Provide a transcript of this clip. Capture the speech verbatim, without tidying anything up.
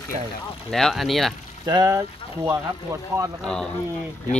ใช่ครับ แล้วอันนี้ล่ะ จะถั่วครับถั่วทอดแล้วก็จะมี มี